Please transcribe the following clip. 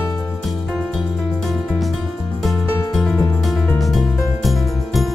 (no speech)